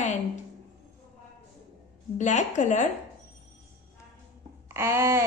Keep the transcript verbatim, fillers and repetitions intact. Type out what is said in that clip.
Black color.